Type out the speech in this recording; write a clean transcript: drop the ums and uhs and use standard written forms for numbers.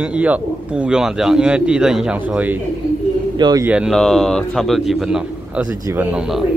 12不用这样，因为地震影响，所以又延了差不多几分钟，20几分钟了。